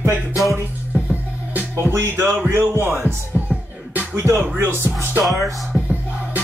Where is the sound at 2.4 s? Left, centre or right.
Right.